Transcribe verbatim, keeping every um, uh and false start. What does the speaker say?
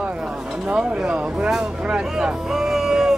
Noro, bravo Franca.